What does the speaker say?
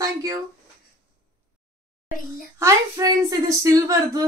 Thank you. Hi friends, ಇದು ಸಿಲ್ವರ್ದು.